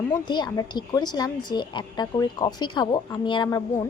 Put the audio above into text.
মধ্যেই আমরা ঠিক করেছিলাম যে একটা করে কফি খাবো, আমি আর আমার বোন।